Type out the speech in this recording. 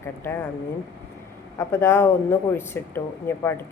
ആമീൻ. അപ്പോൾ ഇതാ ഒന്ന് കുഴിച്ചിട്ടു. ഇനിയിപ്പോൾ അടുത്ത.